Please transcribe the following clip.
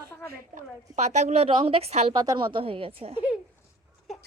পাতাগুলোর রং দেখ শাল পাতার মতো হয়ে গেছে।